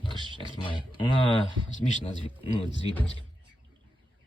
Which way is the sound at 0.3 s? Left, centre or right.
Centre.